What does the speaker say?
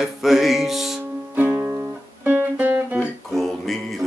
Face. They called me.